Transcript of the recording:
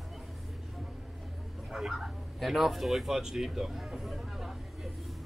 Dennoch. Auf der Rückfahrt steht doch.